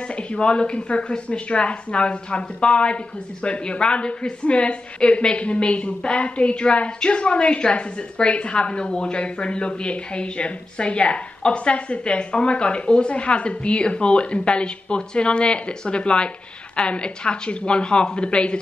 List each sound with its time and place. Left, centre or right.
0.3 s a woman's voice: left